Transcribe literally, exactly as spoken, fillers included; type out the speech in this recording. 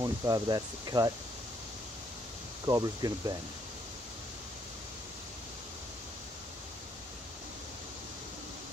twenty-five of that's the cut. Cobra's gonna bend.